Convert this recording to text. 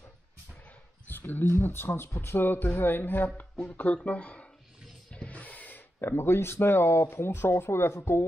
Jeg skal lige have transporteret det her ind her ud i køkkenet. Ja, med risene og brun sovs var i hvert fald gode.